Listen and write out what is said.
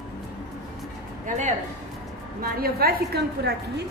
Galera, Maria vai ficando por aqui.